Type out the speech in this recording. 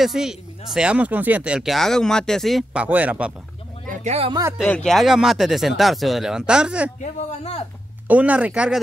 Sí, seamos conscientes, el que haga un mate así, pa' afuera, papá. El que haga mate. El que haga mate de sentarse o de levantarse. ¿Qué va a ganar? Una recarga de